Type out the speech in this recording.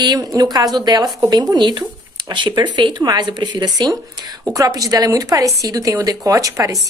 E no caso dela ficou bem bonito. Achei perfeito, mas eu prefiro assim. O cropped dela é muito parecido, tem o decote parecido.